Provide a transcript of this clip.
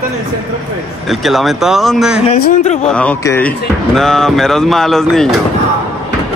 En el centro, pues. ¿El que la meta dónde? En el centro, papi. Ah, ok. No, meros malos, niño.